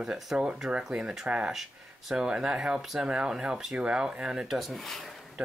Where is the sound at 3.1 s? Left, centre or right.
Centre.